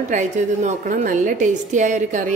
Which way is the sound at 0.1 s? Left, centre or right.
Right.